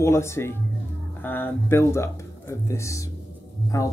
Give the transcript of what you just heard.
Quality and build up of this album.